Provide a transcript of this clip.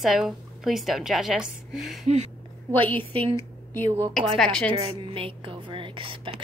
So please don't judge us. What you think you look like after a makeover.